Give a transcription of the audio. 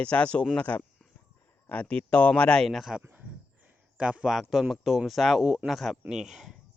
สะสมนะครับ ติดต่อมาได้นะครับ กับฝากต้นมักตูมซาอุนะครับนี่